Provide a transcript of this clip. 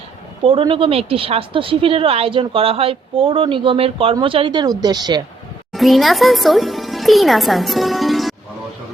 পৌর নিগমে একটি স্বাস্থ্য শিবিরেরও আয়োজন করা হয় পৌর নিগমের কর্মচারীদের উদ্দেশ্যে। Green Asansol, clean Asansol. ভালোবাসা।